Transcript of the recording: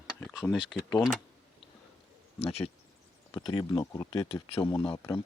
Якщо низький тон, значить, потрібно крутити в цьому напрямку.